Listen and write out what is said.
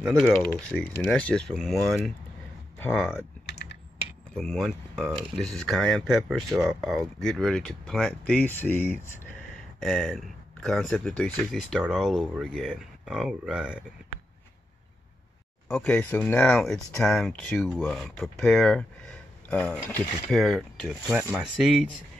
Now look at all those seeds, and that's just from one pod. From one, this is cayenne pepper, so I'll get ready to plant these seeds and Concepta 360 start all over again. All right. Okay, so now it's time to prepare to plant my seeds.